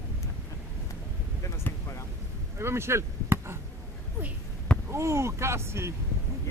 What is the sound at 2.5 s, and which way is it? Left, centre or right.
Chop, right.